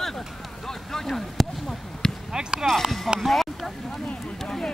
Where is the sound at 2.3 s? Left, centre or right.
Centre.